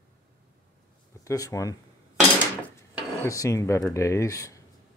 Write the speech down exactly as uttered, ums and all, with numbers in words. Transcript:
But this one has seen better days.